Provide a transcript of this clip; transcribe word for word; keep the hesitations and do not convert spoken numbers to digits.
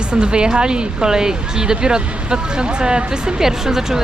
Stąd wyjechali, kolejki dopiero w dwa tysiące dwudziestym pierwszym zaczęły.